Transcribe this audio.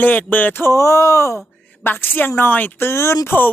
เลขเบอร์โทร บักเสียงน้อยตื่นโพ